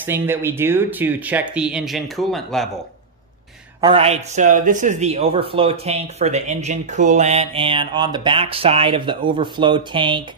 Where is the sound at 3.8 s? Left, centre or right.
Right.